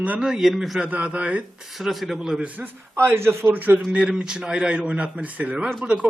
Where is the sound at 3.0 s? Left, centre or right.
Right.